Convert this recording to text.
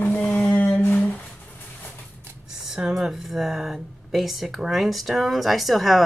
And then some of the basic rhinestones. I still have